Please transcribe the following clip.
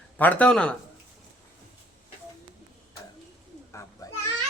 పడతావు నాన్న. అబ్బాయి.